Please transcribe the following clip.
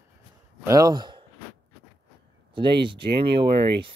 Well, today's January